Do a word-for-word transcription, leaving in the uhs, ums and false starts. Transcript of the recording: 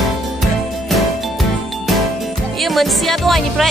बेयो मोनसेया दहायनिफ्राय।